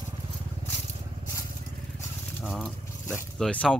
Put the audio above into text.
Đó, đây. Rồi sau.